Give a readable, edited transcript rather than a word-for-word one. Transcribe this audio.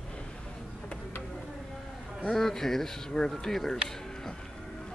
Okay, this is where the dealers.